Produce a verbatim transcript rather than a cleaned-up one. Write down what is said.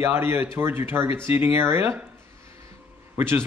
Audio towards your target seating area, which is